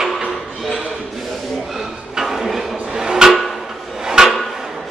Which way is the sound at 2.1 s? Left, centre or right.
Centre.